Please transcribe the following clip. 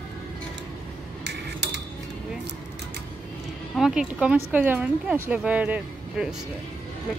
আমাকে একটু কমেন্টস করে জানাবেন কি আসলে ভাইয়ের ড্রেস।